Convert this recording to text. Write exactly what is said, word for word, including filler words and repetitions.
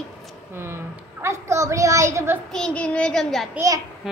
हम्म। और स्ट्रॉबेरी वाली तो बस तीन दिन में जम जाती है।